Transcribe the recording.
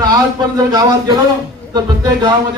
आज पण जर गावात गेलो तर प्रत्येक गावामध्ये.